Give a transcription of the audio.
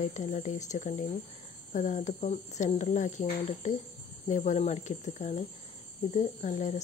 നല്ല ടേസ്റ്റൊക്കെ ഉണ്ടായിരുന്നു. അപ്പോൾ അതിപ്പം സെൻറ്ററിലാക്കി കണ്ടിട്ട് ഇതേപോലെ മടക്കിയെടുത്തേക്കാണ്. ഇത് നല്ല.